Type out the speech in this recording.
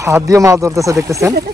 হাত দিয়ে মাছ ধরতেছে, দেখতেছেন।